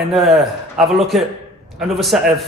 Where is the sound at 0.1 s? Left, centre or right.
Centre.